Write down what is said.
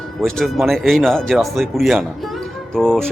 Wastage মানে এই না যে রাস্তা থেকে কুড়িয়ে আনা। তো।